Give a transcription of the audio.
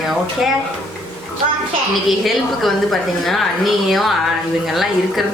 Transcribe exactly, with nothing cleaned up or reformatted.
Okay. இன்னைக்கு ஹெல்ப்புக்கு வந்து பார்த்தீங்கன்னா அண்ணியும் ஆ, இவங்கெல்லாம் இருக்கிறது.